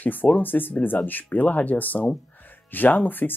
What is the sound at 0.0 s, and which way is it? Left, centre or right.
Speech, left.